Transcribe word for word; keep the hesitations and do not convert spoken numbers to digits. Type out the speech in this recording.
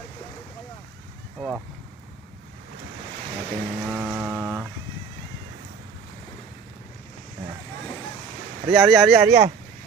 Oh. Ating mga uh, Arya, Arya, Arya, Arya.